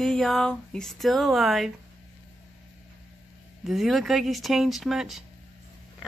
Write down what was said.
See y'all, he's still alive. Does he look like he's changed much?